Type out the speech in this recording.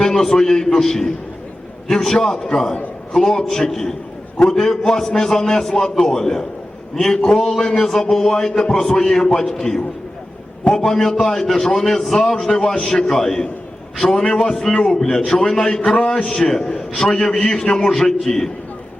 Своєї душі. Дівчатка, хлопчики, куди б вас не занесла доля, ніколи не забувайте про своїх батьків. Бо пам'ятайте, що вони завжди вас чекають, що вони вас люблять, що ви найкраще, що є в їхньому житті.